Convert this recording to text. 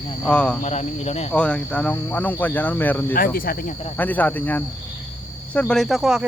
Yan, Oo. Maraming ilaw na yan. Oh, nakita. Anong kwan dyan? Anong meron dito? Ah, hindi sa atin yan. Tara. Ah, hindi sa atin yan. Sir, balita ko.